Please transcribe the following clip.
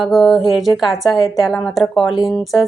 मग हे जे काचा आहे त्याला मात्र कॉलिनचं.